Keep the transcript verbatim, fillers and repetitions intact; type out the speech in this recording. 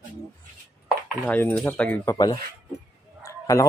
Ang layo nila, sir. Taguig pa pala. Kala ko.